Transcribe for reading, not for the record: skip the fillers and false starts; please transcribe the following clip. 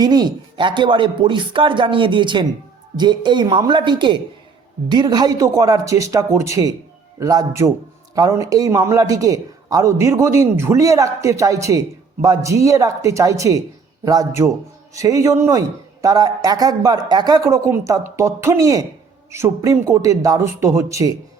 তিনি একেবারে পরিষ্কার জানিয়ে দিয়েছেন যে এই মামলাটিকে দীর্ঘায়িত করার চেষ্টা করছে রাজ্য, কারণ এই মামলাটিকে আরও দীর্ঘদিন ঝুলিয়ে রাখতে চাইছে বা জিইয়ে রাখতে চাইছে রাজ্য। সেই জন্যই তারা এক একবার এক এক রকম তার তথ্য নিয়ে সুপ্রিম কোর্টের দ্বারস্থ হচ্ছে।